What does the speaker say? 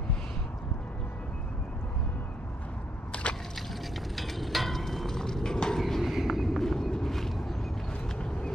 (no speech)